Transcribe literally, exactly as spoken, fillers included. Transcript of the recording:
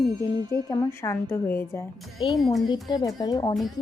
নিজে নিজেই কেমন শান্ত হয়ে যায়। এই মন্দিরটার ব্যাপারে অনেকেই।